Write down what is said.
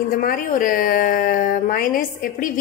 இந்த மாதிரி ஒரு மைனஸ் எப்படி.